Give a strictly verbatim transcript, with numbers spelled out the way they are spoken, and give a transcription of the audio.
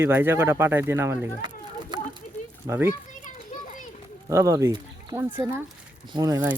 ভাইজা কটা পাঠাই দিন আমার লেগে। ভাবি, ও ভাবি। শুনছে না? মনে নাই।